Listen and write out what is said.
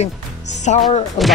Sour.